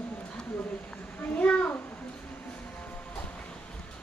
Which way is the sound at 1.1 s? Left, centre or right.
Left.